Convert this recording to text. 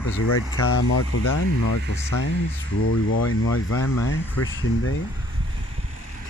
There's a red car, Michael Dunn, Michael Sands, Roy White and White Van Man, Christian Beer.